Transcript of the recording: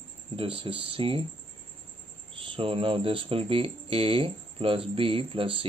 This is C. So now this will be A plus B plus C.